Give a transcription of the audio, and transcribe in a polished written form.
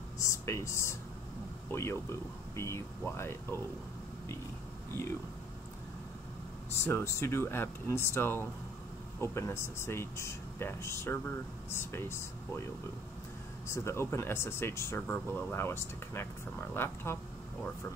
Space Byobu, Byobu. So sudo apt install OpenSSH-server space Byobu. So the OpenSSH server will allow us to connect from our laptop or from